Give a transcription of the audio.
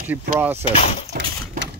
Keep processing.